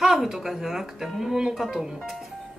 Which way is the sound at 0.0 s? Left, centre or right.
Centre.